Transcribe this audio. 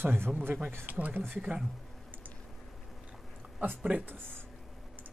Vamos ver como é que elas ficaram. As pretas.